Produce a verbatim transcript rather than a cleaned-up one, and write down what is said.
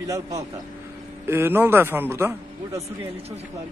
Bilal Palta. Ee, ne oldu efendim burada? Burada Suriyeli çocuklar.